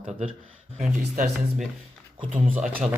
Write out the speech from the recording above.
Önce isterseniz bir kutumuzu açalım.